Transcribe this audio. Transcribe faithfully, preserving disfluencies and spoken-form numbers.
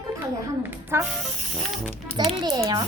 깨끗하게 하는 거야. 자, 젤리예요.